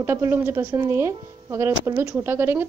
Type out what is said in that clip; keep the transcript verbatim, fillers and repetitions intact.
छोटा पल्लू मुझे पसंद नहीं है, अगर पल्लू छोटा करेंगे।